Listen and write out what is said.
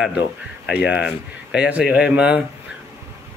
Ayan. Kaya sa iyo, Emma,